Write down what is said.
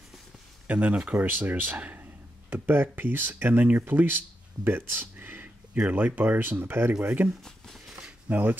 And then, of course, there's the back piece, and then your police bits, your light bars and the paddy wagon. Now let's